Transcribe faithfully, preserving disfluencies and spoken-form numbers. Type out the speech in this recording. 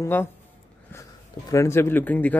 तो फ्रंट से भी लुकिंग दिखा।